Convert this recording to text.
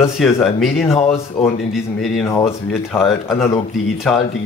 Das hier ist ein Medienhaus und in diesem Medienhaus wird halt analog digital,